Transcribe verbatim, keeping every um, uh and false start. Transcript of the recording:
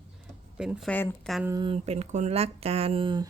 เป็นแฟนกัน เป็นคนรักกัน